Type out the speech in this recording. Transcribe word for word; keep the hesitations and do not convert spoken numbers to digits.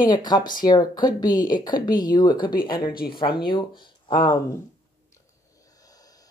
King of Cups here could be, it could be you, it could be energy from you. Um,